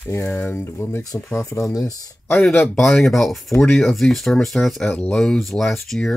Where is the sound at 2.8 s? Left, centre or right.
Centre.